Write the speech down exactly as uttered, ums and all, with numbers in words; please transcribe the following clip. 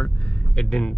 It didn't.